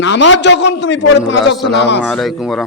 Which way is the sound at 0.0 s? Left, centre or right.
Left.